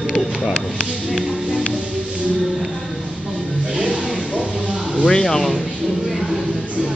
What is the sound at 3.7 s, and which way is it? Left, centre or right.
Music, right.